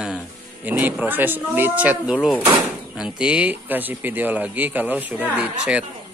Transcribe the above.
Nah, ini proses dicat dulu. Nanti kasih video lagi kalau sudah dicat.